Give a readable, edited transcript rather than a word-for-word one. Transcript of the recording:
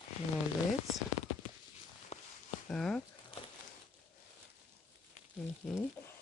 Молодець. Так. Угу.